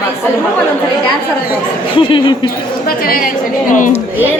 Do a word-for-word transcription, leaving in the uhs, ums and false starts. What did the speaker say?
ತುಂಬಾ ಚೆನ್ನಾಗಿ.